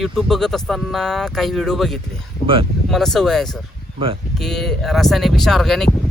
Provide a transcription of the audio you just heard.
YouTube बघत असताना काही व्हिडिओ बघितले. मला सवय आहे सर की रासायनिकपेक्षा ऑर्गॅनिक.